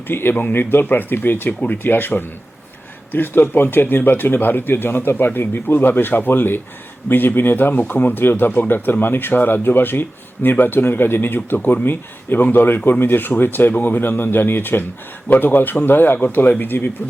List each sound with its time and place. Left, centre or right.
0.1 s speech: left